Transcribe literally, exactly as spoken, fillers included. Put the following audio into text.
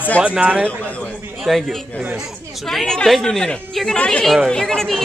Button on it. Thank you. Thank you. Thank you, Nina. You're gonna be. All right. You're gonna be.